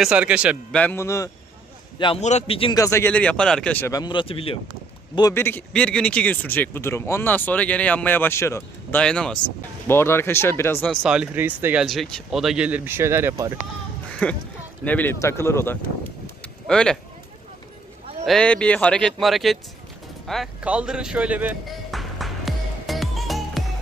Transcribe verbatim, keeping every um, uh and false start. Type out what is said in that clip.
Neyse arkadaşlar, ben bunu ya Murat bir gün gaza gelir yapar arkadaşlar. Ben Murat'ı biliyorum. Bu bir, bir gün iki gün sürecek bu durum. Ondan sonra gene yanmaya başlar o. Dayanamaz. Bu arada arkadaşlar birazdan Salih Reis de gelecek. O da gelir bir şeyler yapar. Ne bileyim takılır o da. Öyle. Ee bir hareket hareket. Ha, kaldırın şöyle bir.